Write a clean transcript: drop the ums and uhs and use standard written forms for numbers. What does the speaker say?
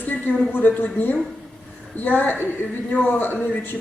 Скільки він буде тут днів, я від нього не відчіпаю.